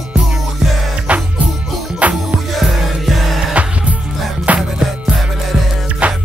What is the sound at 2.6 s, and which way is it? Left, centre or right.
Music, centre.